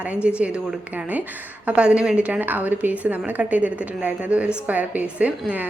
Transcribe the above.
Arrange ചെയ്ത് കൊടുക്കുകയാണ്. അപ്പോൾ അതിന് വേണ്ടിയിട്ടാണ് ആ ഒരു പീസ് നമ്മൾ കട്ട് ചെയ്തെടുത്തിട്ടുണ്ടായിരുന്നത്, ഒരു സ്ക്വയർ പീസ്.